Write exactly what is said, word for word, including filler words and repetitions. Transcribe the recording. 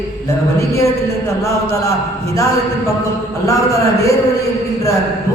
வழிகேட்டிலிருந்து அல்லாஹ் தாலா ஹிதாயத்தின் பக்கம், அல்லாஹ் தாலா நேர்வழி என்கின்ற.